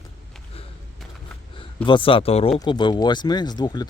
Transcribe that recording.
20-го року, B8 з 2.